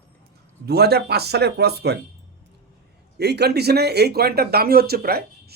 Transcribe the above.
2005 সালের cross coin. এই কন্ডিশনে এই কয়েনটার দামই হচ্ছে প্রায়